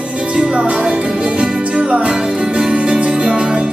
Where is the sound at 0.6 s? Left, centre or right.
Right.